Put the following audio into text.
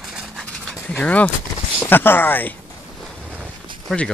Hey, girl. Hi. Where'd you go?